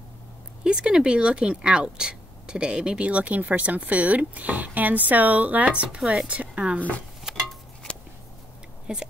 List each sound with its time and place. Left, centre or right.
0.7 s speech: centre
3.1 s speech: right
5.9 s a woman's voice: centre
6.2 s speech: right
7.3 s a sound: centre
8.9 s speech: centre